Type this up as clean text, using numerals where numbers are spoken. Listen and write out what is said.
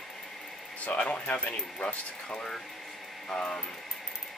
So I don't have any rust color.